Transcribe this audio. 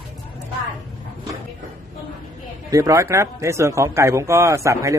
เรียบร้อยครับ ในส่วนของไก่ผมก็สับให้เรียบ